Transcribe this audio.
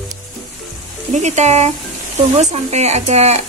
Ini kita tunggu sampai agak